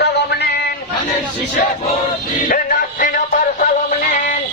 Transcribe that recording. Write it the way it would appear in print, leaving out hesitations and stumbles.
সালাম নিন, নাসরিন আপার সালাম নিন।